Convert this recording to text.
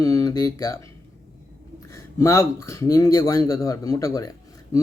দিকা। মাগ মিম গিয়ে গয়ন করতে পারবে মোটা করে।